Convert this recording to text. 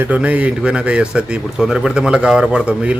ఇంటికి పోయినాక చేస్తుంది. ఇప్పుడు తొందర పెడితే మళ్ళీ గావరపడతావు. మిగిలిన.